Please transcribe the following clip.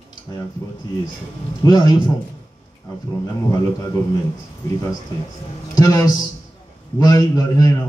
I am 40 years. Where are you from? I'm from Emohua Local Government, Rivers State. Tell us why you are here in our